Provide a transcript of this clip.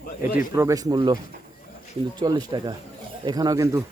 এটির প্রবেশ মূল্য কিন্তু 40 টাকা। এখানেও কিন্তু।